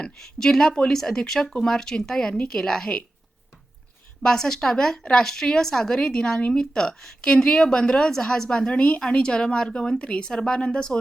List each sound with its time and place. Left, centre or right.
0.0 s a woman's voice: centre
4.2 s a woman's voice: centre